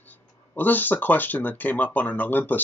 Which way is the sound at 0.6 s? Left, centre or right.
Left.